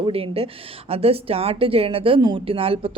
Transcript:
കൂടിയുണ്ട്. അത് സ്റ്റാർട്ട് ചെയ്യണത് 149.